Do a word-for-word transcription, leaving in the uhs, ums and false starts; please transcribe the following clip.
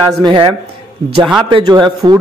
में है, जहां पे जो है फूड।